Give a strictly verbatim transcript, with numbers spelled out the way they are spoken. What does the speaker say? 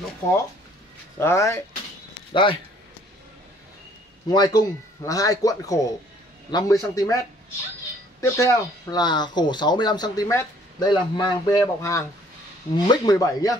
Nó khó. Đấy. Đây. Ngoài cùng là hai cuộn khổ năm mươi xăng ti mét. Tiếp theo là khổ sáu mươi lăm xăng ti mét. Đây là màng pê e bọc hàng mix mười bảy nhá.